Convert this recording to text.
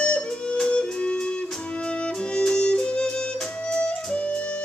(no speech)